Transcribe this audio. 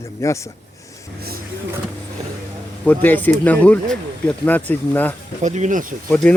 Для м'яса. По 10 на гурт, 15 на По 12. По 12.